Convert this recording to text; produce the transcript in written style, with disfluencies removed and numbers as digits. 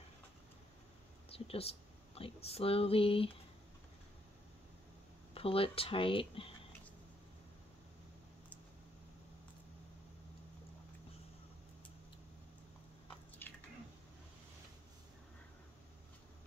So just like slowly pull it tight.